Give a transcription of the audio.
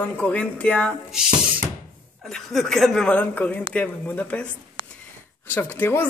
קורינטיה, אנחנו כאן במלון קורינטיה בבודפסט. עכשיו תראו.